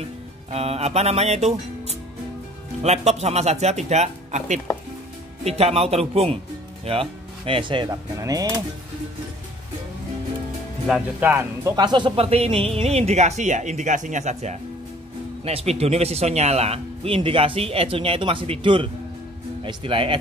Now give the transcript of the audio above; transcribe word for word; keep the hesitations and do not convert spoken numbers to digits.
eh, apa namanya itu, laptop sama saja tidak aktif, tidak mau terhubung ya. Eh, saya tak ini dilanjutkan. Untuk kasus seperti ini, ini indikasi ya, indikasinya saja. Nek speedo ini wis iso nyala, kuwi indikasi E C U-nya itu masih tidur. Nah, istilahnya.